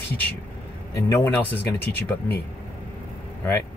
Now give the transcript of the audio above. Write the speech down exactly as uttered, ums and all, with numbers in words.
Teach you. And no one else is gonna teach you but me. All right?